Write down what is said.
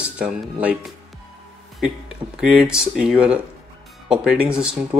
System, like it upgrades your operating system to